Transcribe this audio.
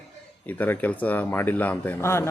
ಈ ಥರ ಕೆಲಸ ಮಾಡಿಲ್ಲ ಅಂತ ಏನಾದ್ರು?